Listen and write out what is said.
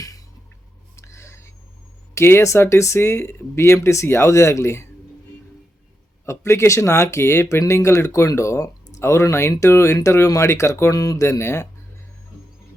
KSRTC, BMTC ಯಾವುದೇ ಆಗಲಿ, application ಹಾಕಿ ಪೆಂಡಿಂಗಲ್ಲಿ ಇಟ್ಕೊಂಡು ಅವ್ರನ್ನ ಇಂಟರ್ವ್ಯೂ ಮಾಡಿ ಕರ್ಕೊಂಡೇನೆ.